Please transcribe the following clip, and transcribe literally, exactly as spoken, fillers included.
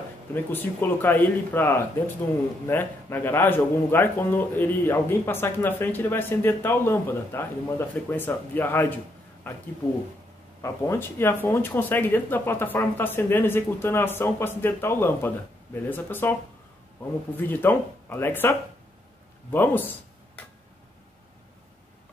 Também consigo colocar ele para dentro de um, né, na garagem, algum lugar, quando ele, alguém passar aqui na frente, ele vai acender tal lâmpada, tá? Ele manda a frequência via rádio aqui para a ponte e a fonte consegue dentro da plataforma tá acendendo, executando a ação para acender tal lâmpada. Beleza, pessoal? Vamos pro vídeo então. Alexa, vamos?